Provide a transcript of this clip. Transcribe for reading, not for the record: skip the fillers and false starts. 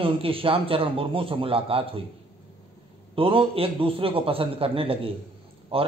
उनकी श्यामचरण मुर्मू से मुलाकात हुई। दोनों एक दूसरे को पसंद करने लगे और।